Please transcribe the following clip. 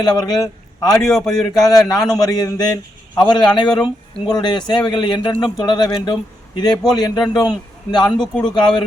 அவர்கள் ஆடியோ பதிவிற்காக நானும் வருகின்றேன். அவர்கள் அனைவரும் உங்களுடைய சேவைகள் என்றென்றும் தொடர வேண்டும். இதேபோல் என்றென்றும் இந்த அன்புக்கூடு காவிரி.